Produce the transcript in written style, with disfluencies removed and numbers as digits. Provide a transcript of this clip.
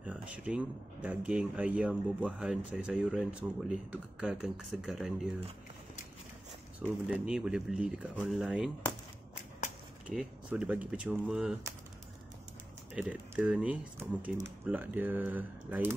Shrink daging, ayam, buah-buahan, sayur-sayuran semua boleh untuk kekalkan kesegaran dia. So benda ni boleh beli dekat online. Okay, so dia bagi percuma adapter ni sebab mungkin plug dia lain.